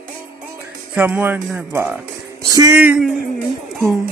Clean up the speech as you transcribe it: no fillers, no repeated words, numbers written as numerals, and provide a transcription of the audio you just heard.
Someone have a.